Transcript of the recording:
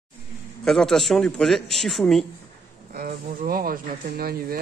Présentation du projet Shifumi. Bonjour, je m'appelle Noël Hubert.